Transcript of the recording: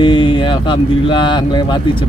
Alhamdulillah melewati.